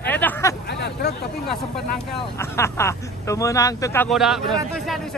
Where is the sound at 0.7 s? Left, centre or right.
Left.